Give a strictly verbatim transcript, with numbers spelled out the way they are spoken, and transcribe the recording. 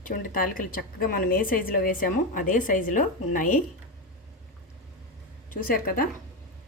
చూడండి, తాలికలు చక్కగా మనం ఏ సైజులో వేసామో అదే సైజులో ఉన్నాయి. చూశారు కదా.